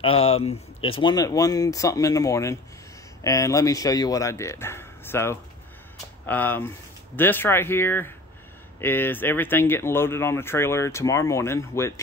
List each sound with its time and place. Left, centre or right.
0.0 s speech: left